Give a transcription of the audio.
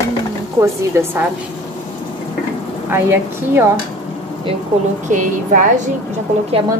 cozida, sabe? Aí aqui, ó, eu coloquei vagem, já coloquei a